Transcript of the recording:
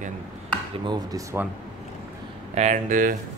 Can remove this one, and